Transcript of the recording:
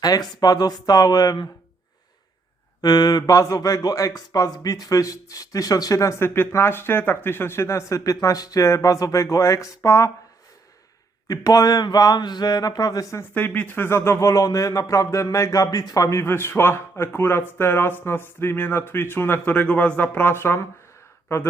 Expa dostałem. Bazowego expa z bitwy 1715, tak, 1715 bazowego expa. I powiem wam, że naprawdę jestem z tej bitwy zadowolony, naprawdę mega bitwa mi wyszła akurat teraz na streamie na Twitchu, na którego was zapraszam. Naprawdę.